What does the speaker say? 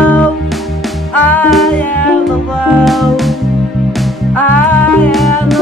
I am alone. I am.